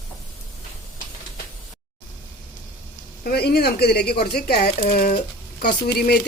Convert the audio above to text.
അപ്പോൾ ഇനി നമുക്കിതിലേക്ക് കുറച്ച് കസൂരി മേത്തി.